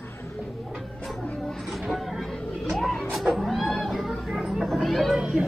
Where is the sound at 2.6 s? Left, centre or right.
Centre.